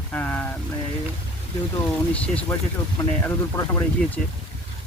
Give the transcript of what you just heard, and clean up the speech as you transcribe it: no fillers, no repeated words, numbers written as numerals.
মানে যেহেতু উনি শেষ বয়সে এসে মানে এতদূর পড়াশোনা করে এগিয়েছে।